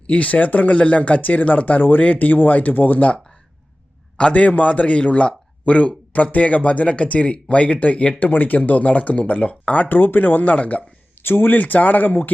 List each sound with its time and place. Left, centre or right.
0.1 s speech: left
4.3 s speech: left
8.2 s speech: left
9.9 s speech: left
10.5 s speech: left
11.2 s speech: left
11.5 s speech: left